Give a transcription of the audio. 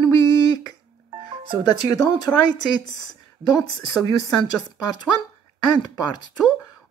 Week, so that you don't write it. Don't, so you send just part one and part two.